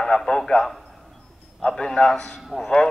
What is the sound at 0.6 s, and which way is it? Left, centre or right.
Speech, centre.